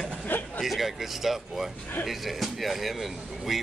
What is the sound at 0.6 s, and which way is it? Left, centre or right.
Speech, centre.